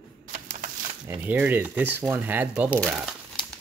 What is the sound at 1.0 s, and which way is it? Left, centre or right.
A man's voice, centre.